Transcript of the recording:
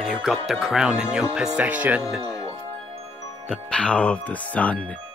You got the crown in your possession. The power of the sun.